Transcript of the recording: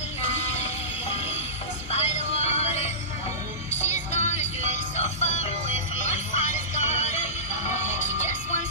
By the water, she's gone astray, so far away from her father's daughter. She just wants.